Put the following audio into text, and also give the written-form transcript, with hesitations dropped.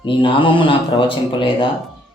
నీ నామమున ప్రవచింపలేదా?